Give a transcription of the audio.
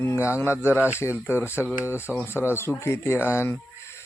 अंगणात जर असेल तर सगळं संसारात सुख येते आणि.